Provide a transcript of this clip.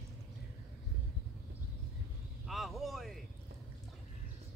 Ahoy!